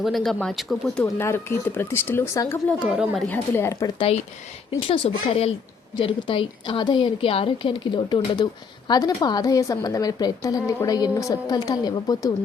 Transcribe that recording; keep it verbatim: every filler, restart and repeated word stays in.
అనుగుణంగా మార్చుకోబోతూ ఉన్నారు. కీర్తి ప్రతిష్టలు, సంఘంలో గౌరవ మర్యాదలు ఏర్పడతాయి. ఇంట్లో శుభకార్యాలు జరుగుతాయి. ఆదాయానికి ఆరోగ్యానికి లోటు ఉండదు. అదనపు ఆదాయ సంబంధమైన ప్రయత్నాలన్నీ కూడా ఎన్నో సత్ఫలితాలను ఇవ్వబోతూ ఉన్నాయి.